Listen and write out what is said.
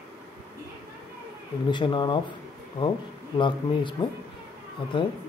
Ignition on off और lock में इसमें आता है।